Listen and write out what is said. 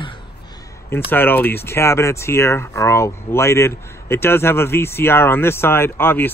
Inside all these cabinets here are all lighted. It does have a VCR on this side. Obviously.